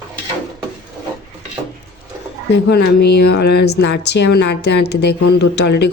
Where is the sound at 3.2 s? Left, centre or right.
Left.